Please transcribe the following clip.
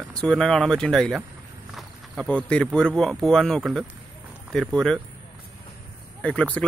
സൂര്യനെ കാണാൻ പറ്റിയിട്ടുണ്ടായില്ല. അപ്പോൾ തിരുപ്പൂർ പോകാൻ നോക്കുന്നുണ്ട്. തിരുപ്പൂർ എക്ലിപ്സ്.